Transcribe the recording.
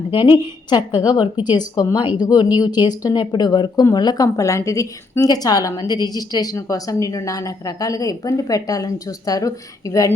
కానీ చక్కగా వర్క్ చేసుకోమ్మా. ఇదిగో నీవు చేస్తున్న ఇప్పుడు వర్క్ ముళ్ళకంప లాంటిది. ఇంకా చాలామంది రిజిస్ట్రేషన్ కోసం నిన్ను నానా రకాలుగా ఇబ్బంది పెట్టాలని చూస్తారు. ఇవన్నీ.